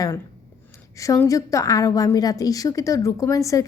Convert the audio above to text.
সংযুক্ত আরব আমিরাত ইস্যুকৃত ডকুমেন্টসের।